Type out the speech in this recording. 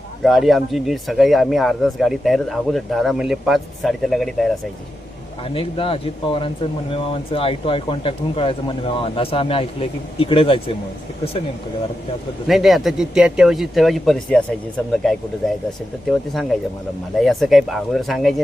गाडी आमची नीट सकाळी आम्ही अर्धा तास गाडी तयार अगोदर दादा म्हणले 5, 4:30ला गाडी तयार असायची. अनेकदा अजित पवारांचं आणि मनवे मामांचं I to eye contact होऊन कळायचं मनवे मामांना, असं आम्ही ऐकलंय की इकडे जायचंय म्हणून. ते कसं नेमकं जरा त्याबद्दल? नाही, आता ती तेव्हाची परिस्थिती असायची. समजा काय कुठं जायचं असेल तर तेव्हा ते सांगायचं मला. मलाही असं काही अगोदर सांगायचे.